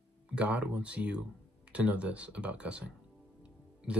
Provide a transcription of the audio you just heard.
God wants you to know this about cussing.